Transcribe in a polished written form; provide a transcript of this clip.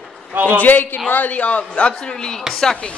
And Jake and Riley are absolutely sucking.